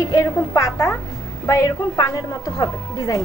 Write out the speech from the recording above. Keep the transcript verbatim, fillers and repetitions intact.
এরকম পাতা বা এরকম পানের মতো হবে ডিজাইন।